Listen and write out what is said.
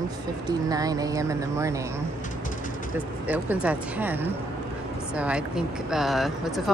9:59 a.m. in the morning. This it opens at 10. So I think, what's it called?